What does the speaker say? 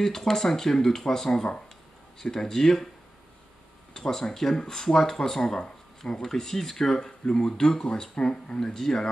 Et 3 cinquièmes de 320, c'est-à-dire 3 cinquièmes fois 320. On précise que le mot 2 correspond, on a dit, à la